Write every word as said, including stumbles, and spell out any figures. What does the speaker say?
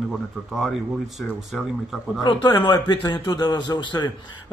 Nego na trotoari, ulice, u selima i tako dalje. Upravo to je moje pitanje tu da vas zaustavim.